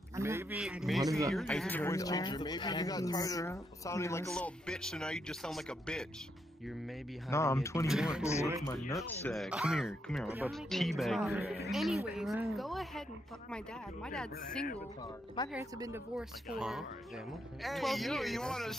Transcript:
Maybe you're using a voice changer. Maybe you got tired of sounding like a little bitch, so now you just sound like a bitch. You're maybe Nah, I'm 21. Fuck my nutsack. Come here, come here. I'm about to teabag your ass. Anyways, go ahead and fuck my dad. My dad's single. My parents have been divorced for 12 Hey, yo, years. You wanna